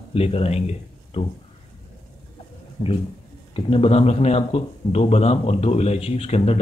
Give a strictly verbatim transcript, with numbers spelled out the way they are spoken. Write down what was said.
लेकर आएंगे। तो जो कितने बादाम रखने हैं आपको, दो बादाम और दो इलायची उसके अंदर।